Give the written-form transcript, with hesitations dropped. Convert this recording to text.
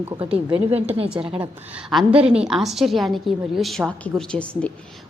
ఇంకొకటి వెనువెంటనే జరగడం అందరినీ ఆశ్చర్యానికి మరియు షాక్కి గురిచేసింది.